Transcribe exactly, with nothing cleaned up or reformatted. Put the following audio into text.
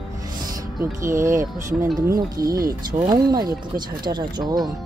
여기에 보시면 능록이 정말 예쁘게 잘 자라죠.